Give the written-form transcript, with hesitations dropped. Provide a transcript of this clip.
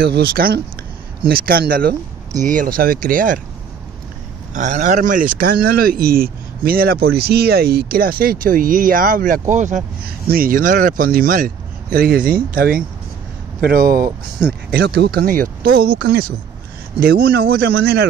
Ellos buscan un escándalo y ella lo sabe crear. Arma el escándalo y viene la policía y ¿qué le has hecho? Y ella habla cosas. Mire, yo no le respondí mal. Yo le dije, sí, está bien. Pero es lo que buscan ellos. Todos buscan eso. De una u otra manera.